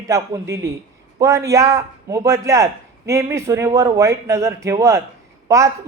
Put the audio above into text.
टाकून दिली. पण या मोबदल्यात नेहमी सुनेवर वाईट नजर ठेवत. 5.